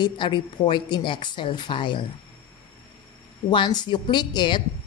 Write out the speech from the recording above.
A report in Excel file. Once you click it,